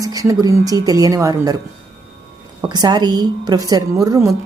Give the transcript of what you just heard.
శిక్షణ గురించి తెలియని వారుండరు. ఒకసారి ప్రొఫెసర్ ముర్రు.